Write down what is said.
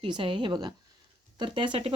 Piece आहे हे बघा. तर त्यासाठी.